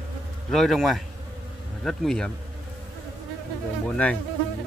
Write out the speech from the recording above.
rơi ra ngoài, rất nguy hiểm. Về mùa này.